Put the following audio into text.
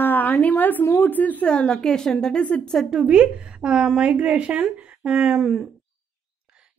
Animals moves its location, that is, it's said to be migration.